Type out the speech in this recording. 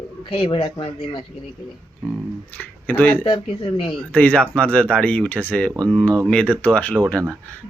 খেয়ে বেড়াক মাস 2 মাস করে করে। কিন্তু এই আমার তো আর কিছু নেই। তো এই যে আপনার যে দাড়ি উঠেছে, অন্য মেয়েদের তো আসলে ওঠে না।